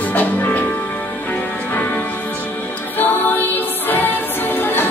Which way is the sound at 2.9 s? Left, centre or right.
Left.